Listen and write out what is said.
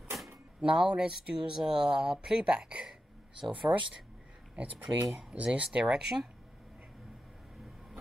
Now let's do the playback. So first, let's play this direction.